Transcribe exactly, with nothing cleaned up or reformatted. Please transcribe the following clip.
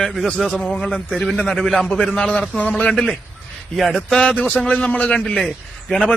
വികസിത സമൂഹങ്ങളുടെ തെരുവിന്റെ നടുവിൽ അമ്പ് പെരുന്നാൾ നടത്തുന്നത് നമ്മൾ കണ്ടില്ലേ? ഈ അടുത്ത ദിവസങ്ങളിൽ നമ്മൾ കണ്ടില്ലേ ഗണപതി.